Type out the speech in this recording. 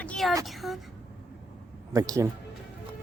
Giyerken. Bakayım.